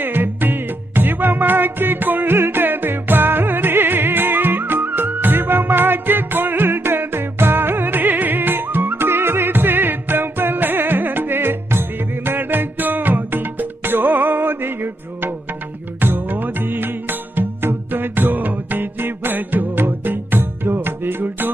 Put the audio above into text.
ஏத்தி சிவமாக்கி கொண்டது பாரி, சிவமாக்கி கொண்டது பாரி. திருச்சிற்றம்பலத்தே திருநட ஜோதி ஜோதியு ஜோதியு ஜோதி சுத்த ஜோதி ஜிவ ஜோதி ஜோதியுள்.